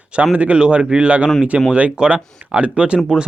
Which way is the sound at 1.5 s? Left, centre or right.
Right.